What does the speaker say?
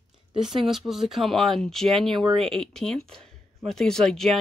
This thing was supposed to come on January 18th. I think it's like